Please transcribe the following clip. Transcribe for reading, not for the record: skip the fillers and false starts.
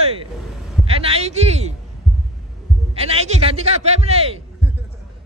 Enak iki. Enak iki ganti kabeh meneh.